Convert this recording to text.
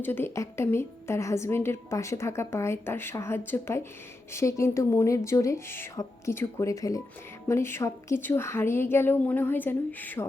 যদি একটা মেয়ে তার হাজব্যান্ডের পাশে থাকা পায়, তার সাহায্য পায়, সে কিন্তু মনের জোরে সব কিছু করে ফেলে। মানে সব কিছু হারিয়ে গেলেও মনে হয় যেন সব।